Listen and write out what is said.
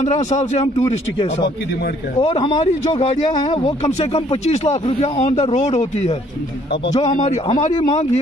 15 साल से हम टूरिस्ट के साथ। आपकी डिमांड क्या है? और हमारी जो गाड़ियां हैं वो कम से कम 25 लाख रुपया on the road होती है। जो हमारी मांग ये।